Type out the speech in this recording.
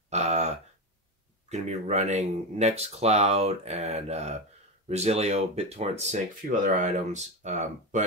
Going to be running Nextcloud and Resilio, BitTorrent Sync, a few other items. But